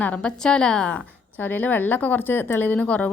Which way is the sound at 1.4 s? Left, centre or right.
Left.